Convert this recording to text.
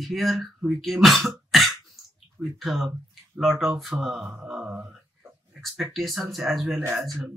Here we came up with a lot of expectations as well as a